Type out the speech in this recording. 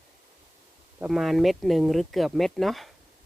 ประมาณเม็ดหนึ่งหรือเกือบเม็ดเนาะ